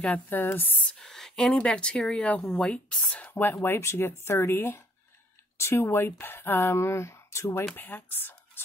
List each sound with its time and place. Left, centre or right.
0.3 s speech: left
0.9 s speech: centre; by 8.6 s left